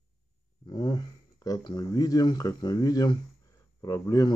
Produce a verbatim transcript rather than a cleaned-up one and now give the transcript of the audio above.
Но, как мы видим, как мы видим, проблемы.